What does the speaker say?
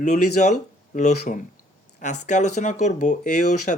লুলিজল lotion. আজকে আলোচনা করব এই ঔষধ।